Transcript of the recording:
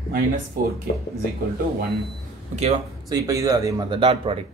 Minus 4k is equal to 1. ஓகேவா? So இப்போ இது அதே மாதிரி தான் டாட் ப்ராடக்ட்.